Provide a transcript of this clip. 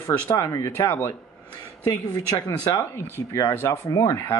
First time on your tablet. Thank you for checking this out, and keep your eyes out for more, and have